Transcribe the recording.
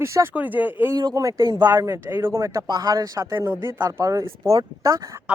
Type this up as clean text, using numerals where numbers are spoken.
বিশ্বাস করি যে এইরকম একটা এনভায়রনমেন্ট, এইরকম একটা পাহাড়ের সাথে নদী, তারপর স্পটটা।